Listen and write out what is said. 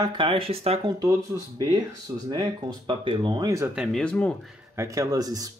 A caixa está com todos os berços, né, com os papelões, até mesmo aquelas